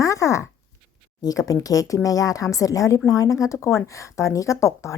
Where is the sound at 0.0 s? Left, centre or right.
Left.